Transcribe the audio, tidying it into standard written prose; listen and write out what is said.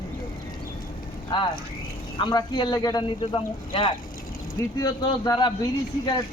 হ্যাঁ, আমরা কি এর লেগে এটা নিতে যাবো? এক। দ্বিতীয়ত, যারা বিড়ি সিগারেট।